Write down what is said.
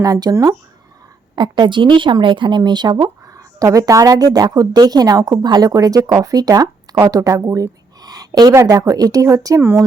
আনার জন্য একটা জিনিস আমরা এখানে মেশাবো। তবে তার আগে দেখো, দেখে নাও খুব ভালো করে যে কফিটা কতটা গুলবে। এইবার দেখো, এটি হচ্ছে মূল।